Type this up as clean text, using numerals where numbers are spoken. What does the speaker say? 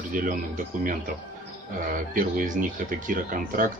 Определенных документов. Первый из них — это кироконтракт.